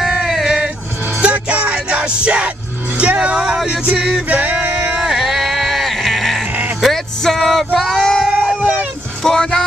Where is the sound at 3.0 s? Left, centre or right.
Right.